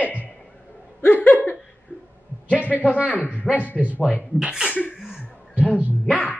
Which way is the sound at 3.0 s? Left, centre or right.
Left.